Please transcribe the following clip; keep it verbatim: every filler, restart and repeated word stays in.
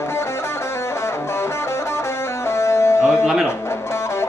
La menor.